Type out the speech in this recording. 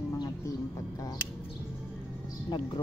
Mga team pagka nag-grow.